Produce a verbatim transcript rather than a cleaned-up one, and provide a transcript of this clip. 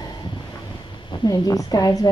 I'm gonna do skies.